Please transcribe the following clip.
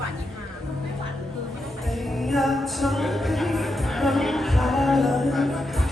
อยากทำให้รำคาญ